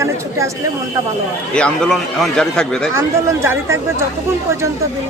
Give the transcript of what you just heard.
এখানে ছুটে আসলে মনটা ভালো হয়। এই আন্দোলন এখন জারি থাকবে, তাই তো? আন্দোলন জারি থাকবে যতক্ষণ পর্যন্ত বিল।